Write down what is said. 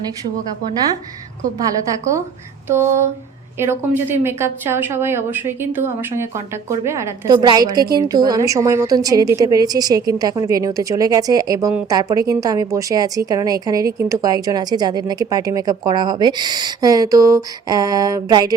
অনেক শুভকামনা, খুব ভালো থাকো। তো এরকম যদি মেকআপ চাও সবাই, অবশ্যই কিন্তু আমার সঙ্গে কন্ট্যাক্ট করবে। আর তো ব্রাইডকে কিন্তু আমি সময় মতন ছেড়ে দিতে পেরেছি, সে কিন্তু এখন ভেনিউতে চলে গেছে এবং তারপরে কিন্তু আমি বসে আছি, কেননা এখানেরই কিন্তু কয়েকজন আছে যাদের নাকি পার্টি মেকআপ করা হবে। তো ব্রাইডের।